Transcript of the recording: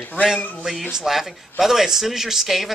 Ren leaves laughing. By the way, as soon as you're Skaven